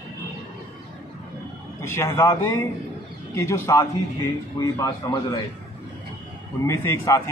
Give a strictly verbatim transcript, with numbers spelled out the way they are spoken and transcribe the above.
तो शहजादे के जो साथी थे वो ये बात समझ रहे थे। उनमें से एक साथी।